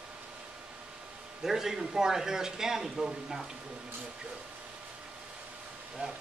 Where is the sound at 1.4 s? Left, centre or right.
Centre.